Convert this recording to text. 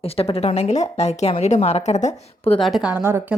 ഇഷ്ടപ്പെട്ടിട്ടുണ്ടെങ്കിൽ ലൈക്ക് ചെയ്യാൻ വേണ്ടിയിട്ട് മറക്കരുത്. പുതുതായിട്ട് കാണുന്നവരൊക്കെ.